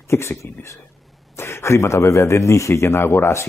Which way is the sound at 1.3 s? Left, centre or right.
Left.